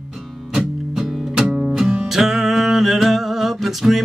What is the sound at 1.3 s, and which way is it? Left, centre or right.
Music, centre.